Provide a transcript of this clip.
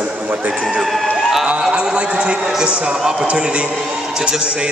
And what they can do. I would like to take this opportunity to just say